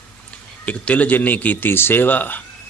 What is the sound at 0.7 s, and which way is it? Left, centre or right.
Speech, left.